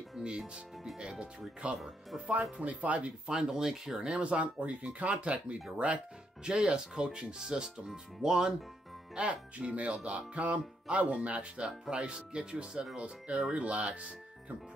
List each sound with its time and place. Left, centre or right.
0.2 s speech: right
1.8 s speech: centre
2.6 s music: right
3.3 s speech: centre
4.1 s music: right
6.4 s speech: right
9.1 s music: right
11.9 s speech: right
13.5 s music: right